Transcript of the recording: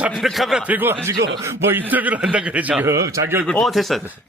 카메라 들고 가지고 뭐 인터뷰를 한다 그래 지금 자기 얼굴. 됐어요, 됐어요.